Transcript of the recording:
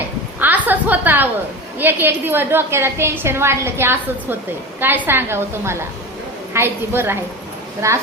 असंच होतं अव, एक एक दिवस डोक्याला टेन्शन वाढलं की असंच होतंय. काय सांगावं तुम्हाला, हाय ती बरं आहे तर.